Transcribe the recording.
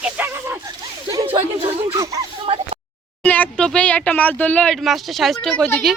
এক টোপেই একটা মাছ ধরলো। এই মাছটার সাইজটা কই দেখি।